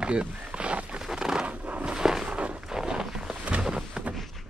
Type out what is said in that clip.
It.